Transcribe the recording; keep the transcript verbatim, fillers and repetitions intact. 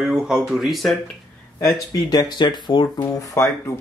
You how to reset H P DeskJet four two five two.